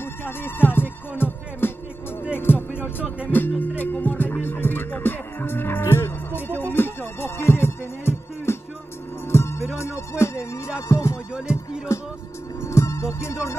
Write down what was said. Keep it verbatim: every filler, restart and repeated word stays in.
Muchas de esas desconoces, mete contexto, pero yo te meto tres como reviento el beat tres. Que te humillo, vos querés tener este brillo, pero no puede, mira cómo yo le tiro dos, doscientos.